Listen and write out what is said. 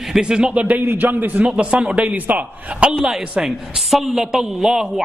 This is not the daily jung, this is not the sun or daily star. Allah is saying, Sallatallahu.